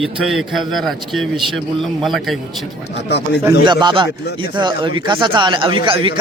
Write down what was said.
इथं एखादा राजकीय विषय बोलणं मला काही उचित वाटत. आता आपण बाबा, इथं विकासाचा.